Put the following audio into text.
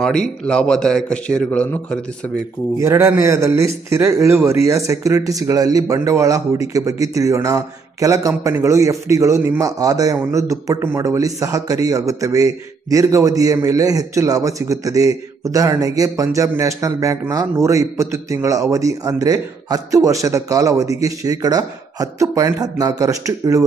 ಮಾಡಿ ಲಾಭದಾಯಕ ಷೇರುಗಳನ್ನು ಖರೀದಿಸಬೇಕು. ಎರಡನೆಯದಲ್ಲಿ ಸ್ಥಿರ ಇಳುವರಿಯ ಸೆಕ್ಯುರಿಟೀಸ್ಗಳಲ್ಲಿ ಬಂಡವಾಳ ಹೂಡಿಕೆ ಬಗ್ಗೆ ತಿಳಿಯೋಣ. ಕೆಲ ಕಂಪನಿಗಳು ಎಫ್ಡಿಗಳು ನಿಮ್ಮ ಆದಾಯವನ್ನು ದುಪ್ಪಟ್ಟು ಮಾಡುವಲ್ಲಿ ಸಹಕಾರಿಯಾಗುತ್ತವೆ. ದೀರ್ಘಾವಧಿಯ ಮೇಲೆ ಹೆಚ್ಚು ಲಾಭ ಸಿಗುತ್ತದೆ. ಉದಾಹರಣೆಗೆ ಪಂಜಾಬ್ ನ್ಯಾಷನಲ್ ಬ್ಯಾಂಕ್ನ 120 ತಿಂಗಳ ಅವಧಿ ಅಂದರೆ 10 ವರ್ಷದ ಕಾಲಾವಧಿಗೆ 10.14% ಇಳುವರಿ.